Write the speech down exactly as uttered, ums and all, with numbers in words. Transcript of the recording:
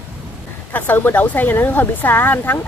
Thật sự mình đậu xe này nó hơi bị xa anh Thắng.